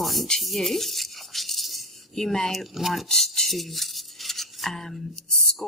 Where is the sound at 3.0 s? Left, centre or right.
Centre.